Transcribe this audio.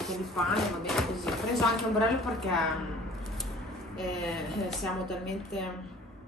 Per il pane va bene così. Ho preso anche ombrello perché siamo talmente.